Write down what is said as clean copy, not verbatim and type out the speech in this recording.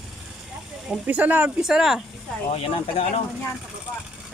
Umpisa na, umpisa na. Oh, yan ang taga ano.